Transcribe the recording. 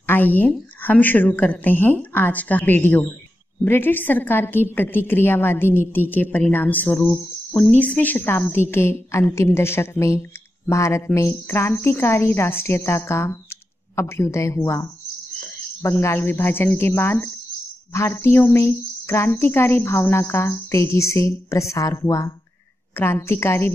आइए हम शुरू करते हैं आज का वीडियो। ब्रिटिश सरकार की प्रतिक्रियावादी नीति के परिणाम स्वरूप 19वीं शताब्दी के अंतिम दशक में भारत में क्रांतिकारी राष्ट्रीयता का अभ्युदय हुआ। बंगाल विभाजन के बाद भारतीयों में क्रांतिकारी भावना का तेजी से प्रसार हुआ। क्रांतिकारी।